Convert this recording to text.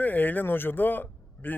Eğlen Hoca'da bir